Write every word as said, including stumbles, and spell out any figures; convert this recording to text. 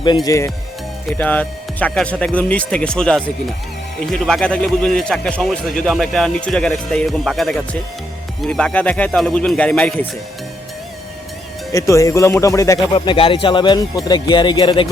দেখবেন যে এটা চাকার সাথে একদম নিচ থেকে সোজা আছে কিনা। এই একটু বাঁকা থাকলে বুঝবেন যে চাকার সমস্যা আছে। যদি আমরা একটা নিচু জায়গায় রাখছি তাই এরকম বাঁকা দেখাচ্ছে, যদি বাঁকা দেখায় তাহলে বুঝবেন গাড়ি মাইর খাইছে। এই তো এগুলো মোটামুটি দেখার পর আপনি গাড়ি চালাবেন, প্রতিটা গিয়ারে গিয়ারে দেখবেন।